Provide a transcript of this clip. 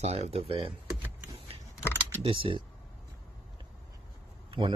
Side of the van. This is one.